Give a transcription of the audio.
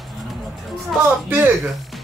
Tá pega.